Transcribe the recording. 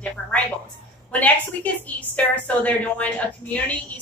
Different rainbows. Well, next week is Easter, so they're doing a community